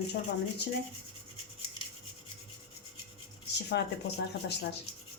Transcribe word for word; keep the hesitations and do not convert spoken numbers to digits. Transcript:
Çorbamın içine. Şifa deposu arkadaşlar.